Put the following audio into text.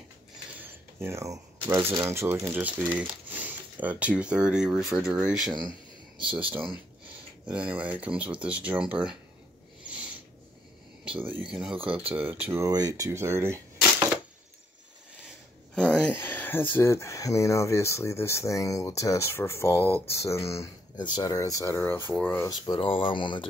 You know, residential, it can just be a 230 refrigeration system. But anyway, it comes with this jumper so that you can hook up to 208, 230. Alright, that's it. I mean, obviously this thing will test for faults and etc., etc. for us, but all I wanted to